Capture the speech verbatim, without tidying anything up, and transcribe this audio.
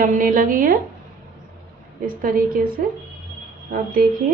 जमने लगी है इस तरीके से। आप देखिए।